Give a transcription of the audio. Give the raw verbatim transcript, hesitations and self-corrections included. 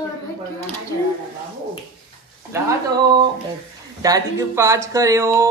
ला दो दादी के पास खड़े हो।